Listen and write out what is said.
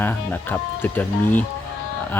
นะครับ ก็จะมี